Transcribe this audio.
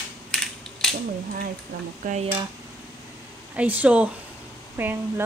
Số 12 là một cây ASO khoen lớn.